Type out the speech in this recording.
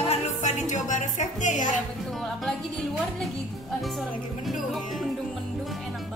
Jangan lupa dicoba resepnya ya. Iya betul. Apalagi di luar lagi ada suara lagi mendung ya. Mendung-mendung enak.